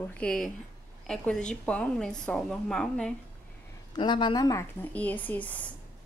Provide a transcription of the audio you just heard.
Porque é coisa de pano, lençol normal, né? Lavar na máquina. E esses.